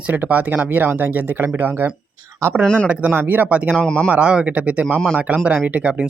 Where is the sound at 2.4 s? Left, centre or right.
Right.